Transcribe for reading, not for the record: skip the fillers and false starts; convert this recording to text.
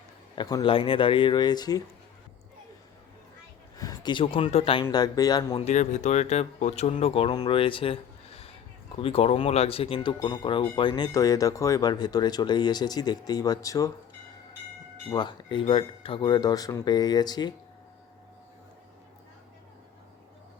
এখন লাইনে দাঁড়িয়ে রয়েছি, কিছুক্ষণ তো টাইম লাগবেই। আর মন্দিরের ভেতরেটা প্রচণ্ড গরম রয়েছে, খুবই গরমও লাগছে, কিন্তু কোনো করার উপায় নেই। তো এ দেখো এবার ভেতরে চলেই এসেছি, দেখতেই পাচ্ছ। বাহ, এইবার ঠাকুরের দর্শন পেয়ে গেছি।